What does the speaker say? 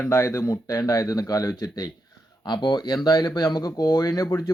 ഉണ്ടായത് മുട്ട ഉണ്ടായത് എന്നൊക്കെ ആലോചിച്ചിട്ടേ. അപ്പോൾ എന്തായാലും ഇപ്പോൾ നമുക്ക് കോഴിനെ പിടിച്ച്.